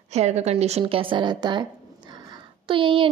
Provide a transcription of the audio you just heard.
Hair का condition कैसा रहता है। तो यही।